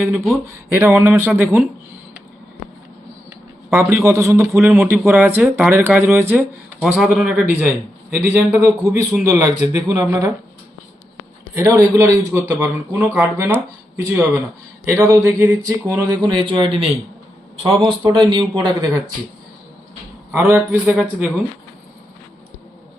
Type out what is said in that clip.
মেদিনীপুর। এটা অর্নামেন্টসটা দেখুন, পাপড়ির কত সুন্দর ফুলের মোটিভ করা আছে, তারের কাজ রয়েছে, অসাধারণ একটা ডিজাইন। এই ডিজাইনটা তো খুবই সুন্দর লাগছে, দেখুন আপনারা। এটাও রেগুলার ইউজ করতে পারবেন, কোনো কাটবে না, কিছুই হবে না। এটা তো দেখিয়ে দিচ্ছি, কোনো দেখুন HUID নেই, সমস্তটাই নিউ প্রোডাক্ট দেখাচ্ছি। আরও এক পিস দেখাচ্ছি, দেখুন।